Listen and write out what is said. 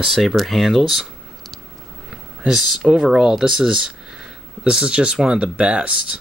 Saber handles. Overall, this is just one of the best.